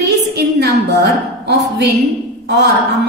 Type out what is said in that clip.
In number of wind or